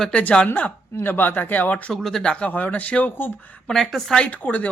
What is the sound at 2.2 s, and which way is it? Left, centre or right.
Speech, centre.